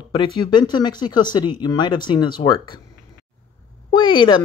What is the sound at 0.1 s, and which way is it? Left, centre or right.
Speech, centre.